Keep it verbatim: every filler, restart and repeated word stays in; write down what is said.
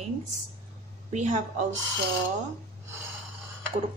We have also.